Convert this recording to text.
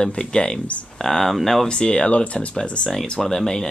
Olympic Games. Now, obviously, a lot of tennis players are saying it's one of their main